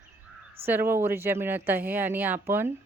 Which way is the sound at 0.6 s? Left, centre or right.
Centre.